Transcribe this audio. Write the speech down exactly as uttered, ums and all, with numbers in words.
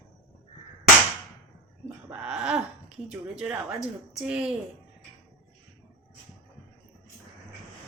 বাবা, কি জোরে জোরে আওয়াজ হচ্ছে।